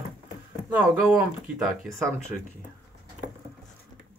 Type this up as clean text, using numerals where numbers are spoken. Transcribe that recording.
No, gołąbki takie, samczyki.